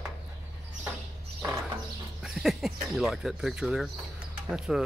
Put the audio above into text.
You like that picture there? That's a